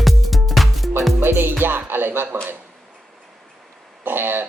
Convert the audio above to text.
มันไม่ได้ยากอะไรมากมาย แต่